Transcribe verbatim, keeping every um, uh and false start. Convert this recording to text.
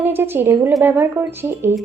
যে চিড়েগুলো ব্যবহার করছি, এই।